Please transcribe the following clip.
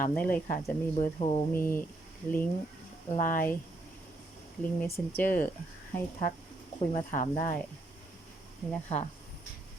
ามได้เลยค่ะ จะมีเบอร์โทร มีลิงก์ไลน์ ลิงก์ Messenger ให้ทักคุยมาถามได้ นี่นะคะ